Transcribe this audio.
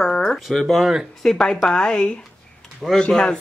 Say bye. Say bye-bye. Bye-bye. She has